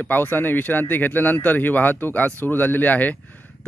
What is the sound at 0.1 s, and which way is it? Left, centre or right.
Speech, left.